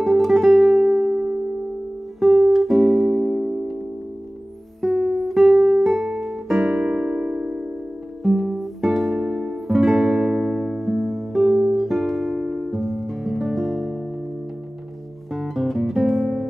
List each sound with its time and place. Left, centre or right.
0.0 s music: centre
0.7 s music: centre
2.1 s music: centre
4.8 s music: centre; by 7.5 s right
8.2 s music: centre
15.3 s guitar: centre